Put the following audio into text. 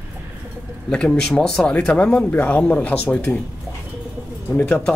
لكن مش مؤثر عليه تماما، بيعمر الحصويتين. والنتايه بتاعته.